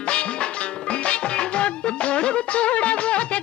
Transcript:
ఒడ్డు పొడుగు చూడబోతే.